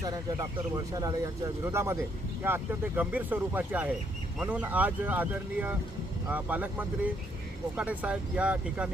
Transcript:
यांच्या डॉक्टर वर्षा लाडे यांच्या विरोधामध्ये या अत्यंत गंभीर स्वरूपाचे आहे. म्हणून आज आदरणीय पालकमंत्री कोकाटे साहेब या ठिकाणी.